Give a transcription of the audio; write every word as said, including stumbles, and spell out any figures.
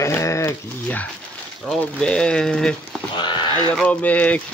Iya, robek. Ayo robek.